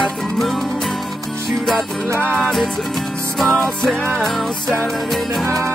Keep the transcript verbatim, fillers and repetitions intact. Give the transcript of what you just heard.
At the moon, shoot out the light. It's a small town Saturday night.